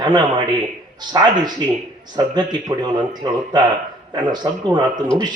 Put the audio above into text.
ಧ್ಯಾನ ಮಾಡಿ ಸಾಧಿಸಿ ಸದ್ಗತಿ ಪಡೆಯೋಣ ಅಂತ ಹೇಳುತ್ತಾ ನನ್ನ ಸದ್ಗುರುನಾಥ ನುಡಿಸಿ.